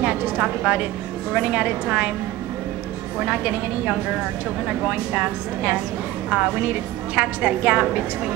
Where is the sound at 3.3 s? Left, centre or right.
Centre.